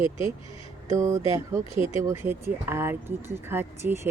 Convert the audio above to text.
খেতে। তো দেখো খেতে বসেছি, আর কি কি খাচ্ছি।